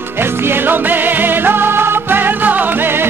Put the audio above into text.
El cielo me lo perdone.